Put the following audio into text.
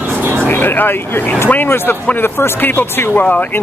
Duane was one of the first people to